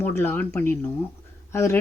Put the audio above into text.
மோடில் ஆன் பண்ணிடணும். அது.